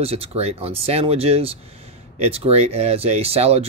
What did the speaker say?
It's great on sandwiches. It's great as a salad.